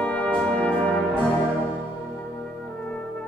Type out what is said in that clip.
(no speech)